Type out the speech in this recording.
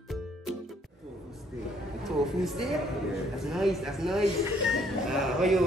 Tofu steak. The tofu steak? Yeah. That's nice, that's nice. How you